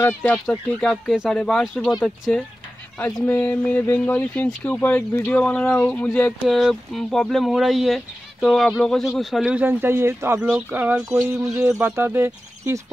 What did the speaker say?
करते हैं आप सब ठीक है, आपके सारे बार्ड्स भी बहुत अच्छे। आज मैं मेरे बंगाली फिंच के ऊपर एक वीडियो बना रहा हूँ। मुझे एक प्रॉब्लम हो रही है, तो आप लोगों से कुछ सॉल्यूशन चाहिए। तो आप लोग अगर कोई मुझे बता दे कि इस।